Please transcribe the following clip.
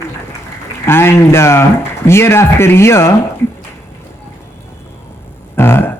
And year after year,